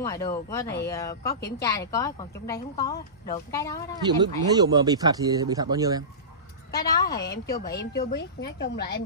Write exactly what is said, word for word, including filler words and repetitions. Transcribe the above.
Ngoài đường thì có kiểm tra thì có, còn trong đây không có được cái đó đó. Ví dụ, ví dụ mà bị phạt thì bị phạt bao nhiêu em? Cái đó thì em chưa bị, em chưa biết. Nói chung là em.